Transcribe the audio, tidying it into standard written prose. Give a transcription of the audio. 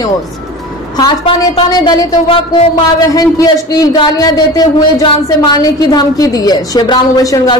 News. Bhajpa नेता ने दलित युवक को मां बहन की अश्लील गालियां देते हुए जान से मारने की धमकी दी है। शिवराम उमेशनगर।